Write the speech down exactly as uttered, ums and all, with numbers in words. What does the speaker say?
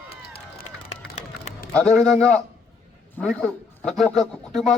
అదేవిధంగా మీకు ప్రతి ఒక్క కుటుంబానికి.